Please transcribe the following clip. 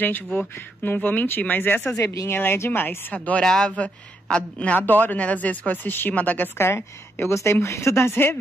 Gente, não vou mentir, mas essa zebrinha, ela é demais. Adorava, adoro, né, das vezes que eu assisti Madagascar, eu gostei muito da zebrinha.